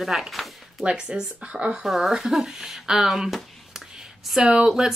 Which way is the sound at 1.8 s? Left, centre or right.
Centre.